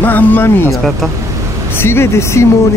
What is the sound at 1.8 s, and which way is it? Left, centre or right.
Speech, left.